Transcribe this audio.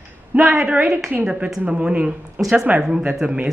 No, I had already cleaned a bit in the morning. It's just my room that's a mess.